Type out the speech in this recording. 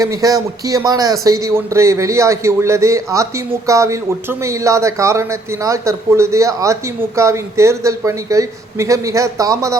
மிக முக்கியமான செய்தி ஒன்று வெளியாகி உள்ளது. அதிமுகவில் ஒற்றுமை இல்லாத காரணத்தினால் தற்பொழுது அதிமுகவின் தேர்தல் பணிகள் மிக மிக தாமதம்.